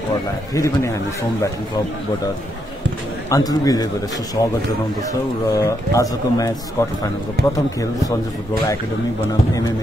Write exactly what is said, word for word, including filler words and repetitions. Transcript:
फेरि पनि हामी सोम ब्याटिङ क्लबबाट आन्तरिक हृदयबाट सुस्वागत जनाउँदछौँ र आजको म्याच क्वार्टर फाइनलको प्रथम खेल सञ्जय फुटबल एकाडेमी बनाम एमएमए।